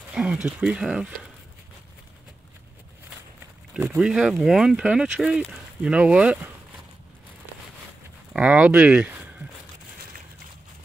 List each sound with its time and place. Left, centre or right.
0.1 s speech: centre
4.0 s speech: centre
8.3 s speech: centre